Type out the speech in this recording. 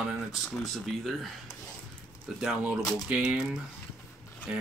Not an exclusive either. The downloadable game.